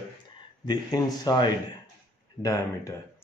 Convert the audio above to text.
The inside diameter.